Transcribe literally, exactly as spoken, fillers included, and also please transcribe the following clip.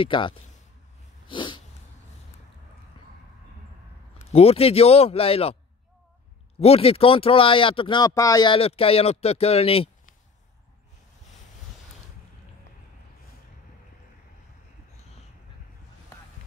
Gurtnid jó, Leila? Gurtnit kontrolláljátok, ne a pálya előtt kelljen ott tökölni.